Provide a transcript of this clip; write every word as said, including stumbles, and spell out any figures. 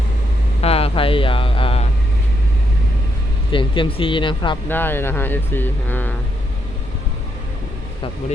ถ้าใครอยากอ่า เสี่ยงเซียมซีนะครับได้นะฮะ FC อ่า สัตว์บริ